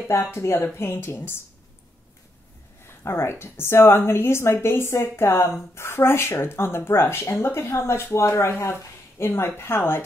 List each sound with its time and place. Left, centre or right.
0.1 s a woman's voice: left
3.0 s a woman's voice: left